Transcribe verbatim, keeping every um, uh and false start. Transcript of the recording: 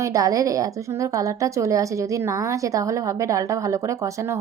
এই ডালের এত সুন্দর কালারটা চলে আসে। যদি না আসে তাহলে ভাববে ডালটা ভালো করে কষানো।